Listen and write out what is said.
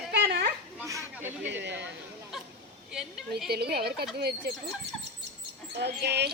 చెప్పానా? మీ తెలుగు ఎవరికి అర్థమైంది చెప్పు. ఓకే.